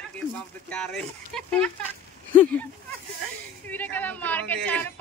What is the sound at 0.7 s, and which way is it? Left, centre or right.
Speech, centre.